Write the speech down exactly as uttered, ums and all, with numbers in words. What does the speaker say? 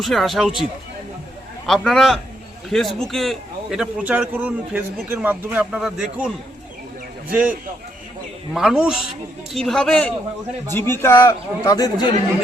মানুষের আসা উচিত। আপনারা ফেসবুকে এটা প্রচার করুন, ফেসবুকের মাধ্যমে আপনারা দেখুন যে মানুষ কিভাবে জীবিকা, তাদের যে।